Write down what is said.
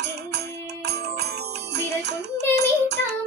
விரல் கொண்டு மீட்டாமல்.